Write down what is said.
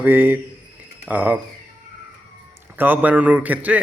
কাবাব বানানোর ক্ষেত্রে।